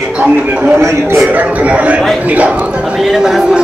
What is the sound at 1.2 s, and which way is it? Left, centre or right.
Speech, right.